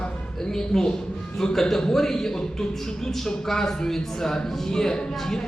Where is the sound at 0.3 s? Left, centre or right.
Centre.